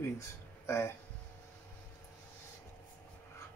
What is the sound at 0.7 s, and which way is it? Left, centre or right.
Speech, left.